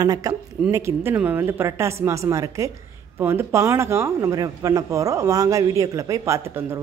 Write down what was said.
வணக்கம். இன்றைக்கி வந்து நம்ம வந்து புரட்டாசி மாதமாக இருக்குது. இப்போ வந்து பானகம் நம்ம பண்ண போகிறோம். வாங்க வீடியோக்குள்ளே போய் பார்த்துட்டு வந்துடுவோம்.